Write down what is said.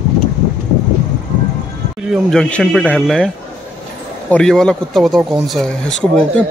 जी हम जंक्शन पे टहल रहे हैं और ये वाला कुत्ता बताओ कौन सा है, इसको बोलते हैं।